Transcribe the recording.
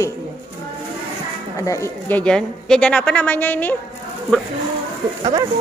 Ada jajan. Jajan apa namanya ini? Apa?